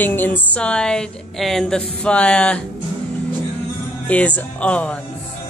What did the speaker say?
Inside, and the fire is on.